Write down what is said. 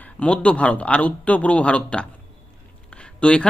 মধ্য ভারত আর উত্তর পূর্ব ভারতটা। তো এখানে।